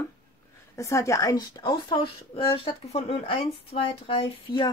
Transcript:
Es hat ja ein Austausch stattgefunden und 1, 2, 3, 4.